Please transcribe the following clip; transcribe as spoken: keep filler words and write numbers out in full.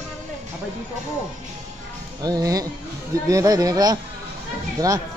Abay dito ako. Ay, di, di na tayo, di na tayo. Dito na.